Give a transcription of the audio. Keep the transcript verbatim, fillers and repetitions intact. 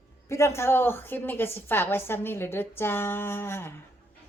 พี่น้องคะคลิปนี้ก็สิฝากไว้ซ้ำนี้เลยเด้อจ้า